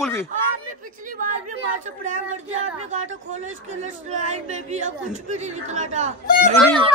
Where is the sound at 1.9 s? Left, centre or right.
Right.